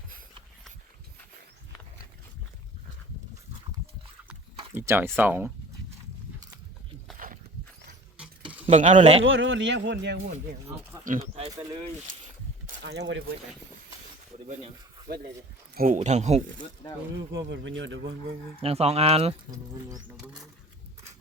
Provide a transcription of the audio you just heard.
อีจ่อยสอง เบิ่งเอาโลดแหละ พู้น พู้น เลี้ยงพู้น เลี้ยงพู้น เลี้ยงพู้น เอาขับรถไถไปเลย อ้าว ยังบ่ได้เบิดเลย บ่ได้เบิดหยัง เบิดเลยเด้ หูทั้งหู เบิดแล้ว เออ ความเป็นประโยชน์เด้อ เบิ่ง เบิ่ง เบิ่ง ยังสองอัน เบิ่ง เบิ่ง เบิ่ง